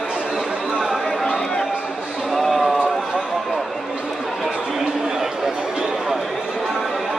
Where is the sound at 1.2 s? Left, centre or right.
Left.